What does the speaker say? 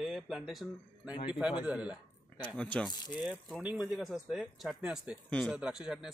हे plantation 95 मध्ये झालेलं आहे काय. हे प्रोनिंग म्हणजे कसं असतंय, छाटणी असते, जसं द्राक्ष छाटणी.